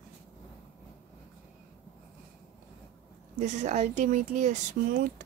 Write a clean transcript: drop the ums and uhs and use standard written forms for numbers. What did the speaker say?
This is ultimately a smooth